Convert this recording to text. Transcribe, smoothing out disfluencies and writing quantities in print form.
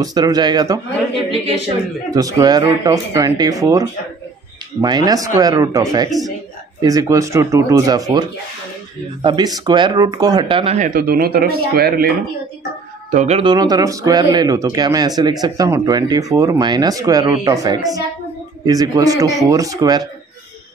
उस तरफ जाएगा तो मल्टीप्लिकेशन में। तो square root of 24 minus square root of x is equals to 2 2 ज़ा 4। अभी स्क्वायर रूट को हटाना है तो दोनों तरफ स्क्वायर ले लो। तो अगर दोनों तरफ स्क्वायर ले लो तो क्या मैं ऐसे लिख सकता हूँ, 24 minus square root of x is equals to 4 square।